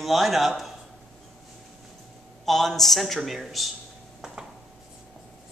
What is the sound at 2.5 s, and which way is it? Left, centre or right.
A man's voice, centre.